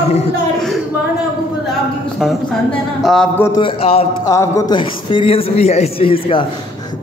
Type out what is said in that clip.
लाड़ी की जुबान आपको आपकी उसको पसंद है ना। आपको तो एक्सपीरियंस भी है इस चीज़ का।